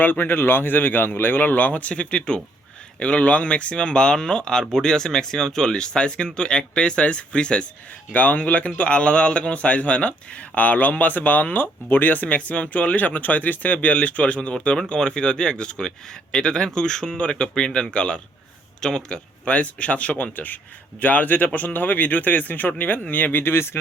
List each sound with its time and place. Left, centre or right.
0.0 s speech: left
8.1 s speech: left